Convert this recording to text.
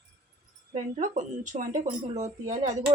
ఫ్రంట్లో కొంచెం అంటే కొంచెం లోతు తీయాలి. అది కూడా.